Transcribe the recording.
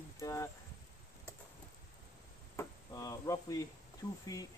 Got roughly 2 feet.